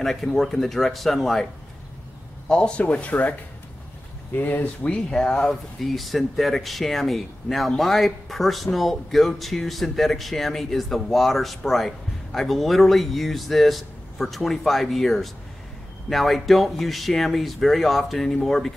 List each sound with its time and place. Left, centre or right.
0.0 s a man's voice: centre
2.8 s speech: left
4.4 s speech: left
4.8 s speech: centre